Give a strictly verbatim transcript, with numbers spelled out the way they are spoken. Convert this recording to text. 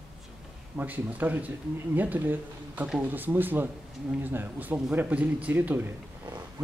Максим, а скажите, нет ли какого-то смысла, ну не знаю, условно говоря, поделить территории?